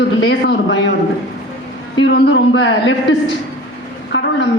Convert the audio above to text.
ஒரு லேசாக ஒரு பயம் வருது. இவர் வந்து ரொம்ப லெஃப்டிஸ்ட், கடவுள்.